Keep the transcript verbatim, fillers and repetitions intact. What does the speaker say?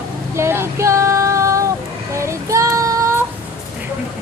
Let it go! Let it go!